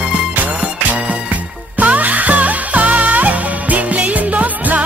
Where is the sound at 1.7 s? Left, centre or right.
Right.